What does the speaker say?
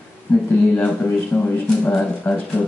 Nitya Leela Pravishnu Vishnupad Ashto.